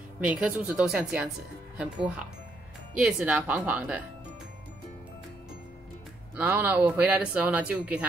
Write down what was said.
每颗珠子都像这样子，很不好。叶子呢黄黄的。然后呢，我回来的时候呢，就给它。